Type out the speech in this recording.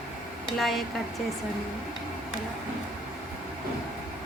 ఇలాగే కట్ చేశాను నేను ఇలా.